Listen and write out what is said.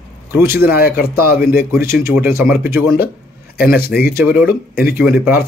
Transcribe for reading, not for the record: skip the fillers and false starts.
ക്രൂശിതനായ കർത്താവിന്റെ കുരിശിൻ ചുവട്ടിൽ സമർപ്പിച്ചുകൊണ്ട് എന്നെ സ്നേഹിച്ചവരോടും എനിക്ക് വേണ്ടി പ്രാർത്ഥിച്ച.